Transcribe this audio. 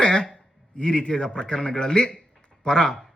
ಈ ರೀತಿಯಾದ ಪ್ರಕರಣಗಳಲ್ಲಿ ಪರ.